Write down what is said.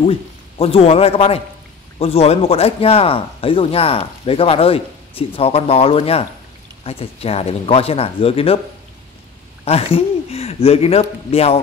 Ui, con rùa đây các bạn này. Con rùa với một con ếch nhá. Thấy rồi nha. Đấy các bạn ơi, xịn sò con bò luôn nhá. Ai chà chà, để mình coi xem nào, dưới cái nớp. Dưới cái nớp đeo.